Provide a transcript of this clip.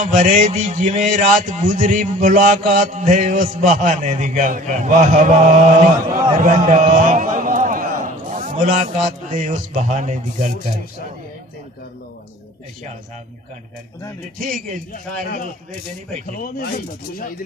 ورھے دی جیویں رات گزری، ملاقات دے اس بہانے دی گل کر۔ واہ واہ۔ مہربانی ڈاکٹر صاحب۔ ملاقات دے اس بہانے دی گل کر۔ شاہ صاحب نے کنڈ کر کے۔ ٹھیک ہے، سارے دوست ویہلے نہیں بیٹھے۔